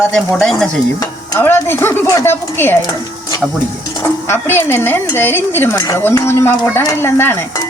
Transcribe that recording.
எல்லாத்தையும் போட்டால் என்ன செய்யும்? அவ்வளோத்தையும் போட்டால் புக்கை ஆயிடும். அப்படி அப்படி என்ன இந்த எரிஞ்சிரு மட்டும் கொஞ்சம் கொஞ்சமாக போட்டால் எல்லாம் தானே.